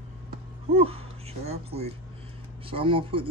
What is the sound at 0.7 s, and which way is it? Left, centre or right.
Speech, centre.